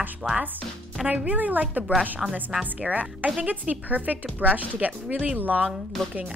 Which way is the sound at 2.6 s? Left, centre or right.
Right.